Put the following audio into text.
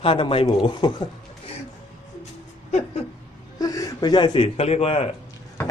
ผ้าอนามัยหมู ไม่ใช่สิเขาเรียกว่า